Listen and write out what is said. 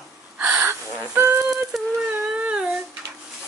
아, 정말.